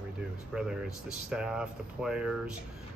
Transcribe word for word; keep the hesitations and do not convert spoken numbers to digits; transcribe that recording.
We do, whether it's the staff, the players,